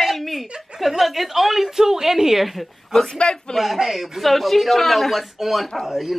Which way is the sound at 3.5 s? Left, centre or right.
Centre.